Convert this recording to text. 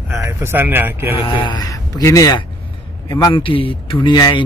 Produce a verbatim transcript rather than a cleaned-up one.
Nah, pesannya Kiai Lutfi. Nah, begini ya, memang di dunia ini.